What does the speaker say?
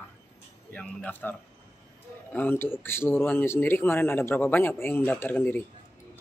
Yang mendaftar. Untuk keseluruhannya sendiri kemarin ada berapa banyak, Pak, yang mendaftarkan diri?